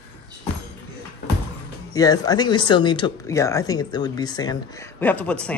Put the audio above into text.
Yes, I think we still need to, yeah, I think it would be sand. We have to put sand.